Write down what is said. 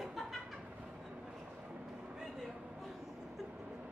Pwede.